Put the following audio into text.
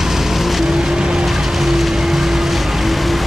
(no speech)